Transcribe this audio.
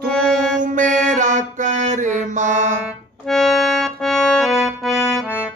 तू मेरा कर्मा।